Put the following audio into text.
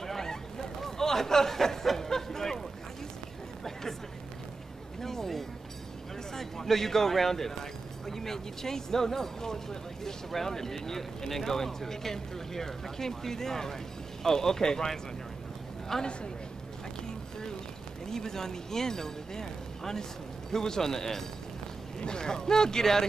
Oh, I thought. No, I usually come in from that side. No. Yes, I do. No, you go around him. Oh, you mean you chased? No, you always went like this around him, didn't you? And then go into it. He came through here. I came through there. Oh, okay. Brian's not here right now. Honestly, I came through, and he was on the end over there. Honestly. Who was on the end? You were. No, get out of